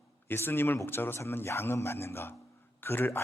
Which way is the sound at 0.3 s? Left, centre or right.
Left.